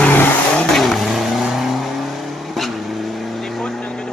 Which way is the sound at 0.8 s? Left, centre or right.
Centre.